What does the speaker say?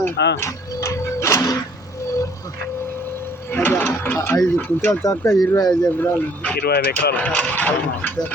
అది 5 కుంటలు తక్కువ 25 ఎకరాలు ఉంది. 25 ఎకరాలు. 5 కుంటలు.